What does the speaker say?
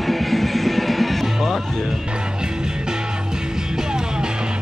Fuck yeah.